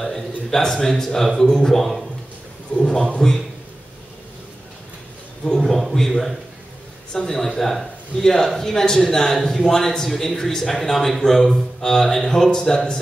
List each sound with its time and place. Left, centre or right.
0.5 s a man's voice: centre
2.7 s a man's voice: centre
5.6 s a sound: centre
7.2 s a man's voice: centre